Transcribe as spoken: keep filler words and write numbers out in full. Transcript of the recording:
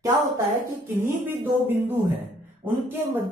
क्या होता है कि किन्हीं भी दो बिंदु हैं उनके मध्य।